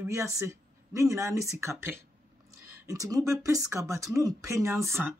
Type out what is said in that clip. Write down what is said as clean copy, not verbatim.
Wiase ne nyinaa ne sika pɛ. Nti mobɛpɛ sika but mompɛ nyansa.